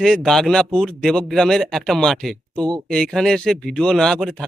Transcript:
গাংনাপুর দেবগ্রামের একটা মাঠে। তো এইখানে এসে ভিডিও না করে।